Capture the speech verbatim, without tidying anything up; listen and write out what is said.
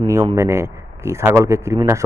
নিয়ম মেনে কি ছাগলকে কৃমিনাশক।